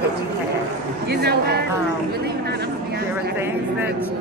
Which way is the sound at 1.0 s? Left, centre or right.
Right.